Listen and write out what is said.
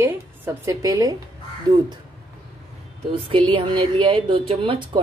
सबसे पहले दूध, तो उसके लिए हमने लिया है 2 चम्मच।